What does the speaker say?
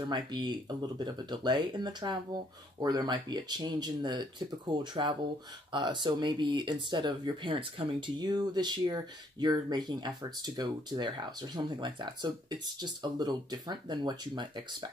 There might be a little bit of a delay in the travel, or there might be a change in the typical travel. So maybe instead of your parents coming to you this year, you're making efforts to go to their house or something like that. So it's just a little different than what you might expect.